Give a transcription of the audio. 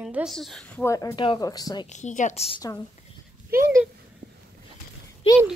And this is what our dog looks like. He got stung. Brandon. Brandon.